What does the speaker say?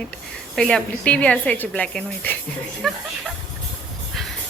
पहिले आपली TV असायची black and white.